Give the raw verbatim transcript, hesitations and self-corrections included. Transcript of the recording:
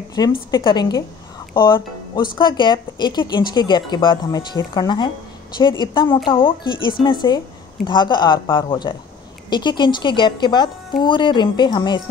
RIMS पे करेंगे और उसका गैप एक एक इंच के गैप के बाद हमें छेद करना है। छेद इतना मोटा हो कि इसमें से धागा आर पार हो जाए। एक एक इंच के गैप के बाद पूरे रिम पे हमें इसमें।